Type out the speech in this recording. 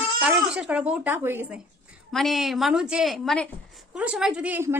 কারোর বিশ্বাস করা বহুত টাফ হয়ে গেছে। মানে মানুষ যে মানে কোনো সময় যদি।